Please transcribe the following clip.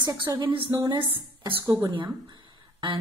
Sex organ is known as ascogonium, and